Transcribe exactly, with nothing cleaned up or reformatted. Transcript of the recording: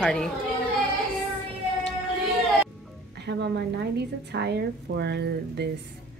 Party. I have on my nineties attire for this.